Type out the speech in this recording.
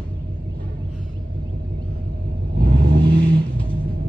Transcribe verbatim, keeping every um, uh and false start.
(no speech)